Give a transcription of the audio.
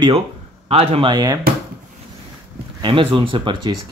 Video. आज हम आए हैं अमेज़न से परचेज।